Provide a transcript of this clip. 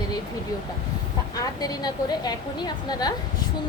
এই ভিডিওটা। তা আর দেরি না করে এখনই আপনারা।